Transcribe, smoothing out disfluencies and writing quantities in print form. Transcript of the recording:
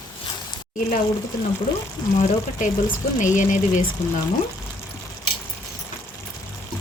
ఇలా ఉడుకుతున్నప్పుడు మరొక table spoon నెయ్యి అనేది వేసుకుందాము.